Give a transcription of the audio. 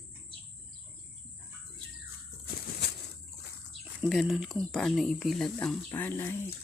Ganun kung paano ibilad ang palay.